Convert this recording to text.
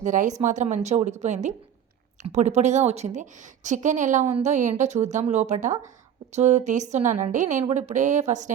Rice మాత్రం మంచిగా ఉడికిపోయింది, పొడి పొడిగా వచ్చింది. చికెన్ ఎలా ఉందో ఏంటో చూద్దాం. లోపల తీస్తున్నానండి. నేను కూడా ఇప్పుడే ఫస్ట్.